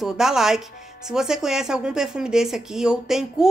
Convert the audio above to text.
Dá like. Se você conhece algum perfume desse aqui ou tem